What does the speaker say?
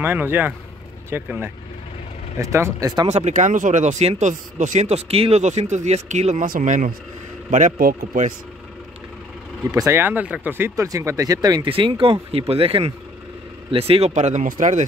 Menos ya, chéquenle. Estamos aplicando sobre 200 kilos, 210 kilos más o menos. Varía poco pues. Y pues ahí anda el tractorcito, el 5725. Y pues dejen, les sigo para demostrarles.